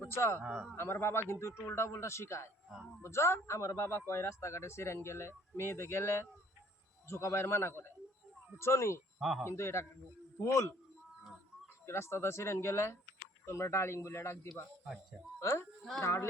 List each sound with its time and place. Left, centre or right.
0.1 s a man's voice: left
0.4 s speech: centre
0.8 s a man's voice: left
9.1 s speech: centre
9.5 s a man's voice: left
11.9 s a man's voice: left
15.8 s speech: centre
16.0 s a man's voice: left